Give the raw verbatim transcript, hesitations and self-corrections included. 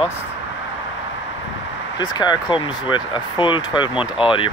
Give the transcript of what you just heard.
This car comes with a full twelve month Audi.